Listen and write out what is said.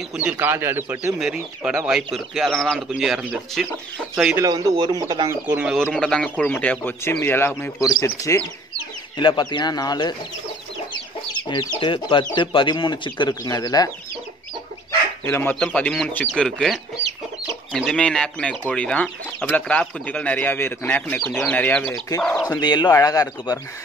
குஞ்சு கால் அடிபட்டு மெரிப்பட வாய்ப்பு இருக்குது. அதனால தான் அந்த குஞ்சு இறந்துருச்சு. ஸோ இதில் வந்து ஒரு முட்டை தாங்க கூழ் முட்டையாக போச்சு. மீதி எல்லாமே பொரிச்சிருச்சு. இதில் பார்த்தீங்கன்னா 4 8 10 13 சிக்கு இருக்குங்க. இதில் மொத்தம் 13 சிக்கு இருக்குது. இதுவுமே நேக் நேக் கோழி தான். அப்புறம் கிராப் குஞ்சுகள் நிறையாவே இருக்குது. நேக் நேக் குஞ்சுகள் நிறையாவே இருக்குது. ஸோ இந்த எல்லோ அழகாக இருக்குது பாருங்கள்.